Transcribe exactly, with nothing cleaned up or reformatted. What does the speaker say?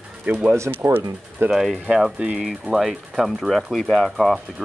It was important that I have the light come directly back off the